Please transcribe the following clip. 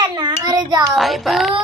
మరి. అయిపోయి.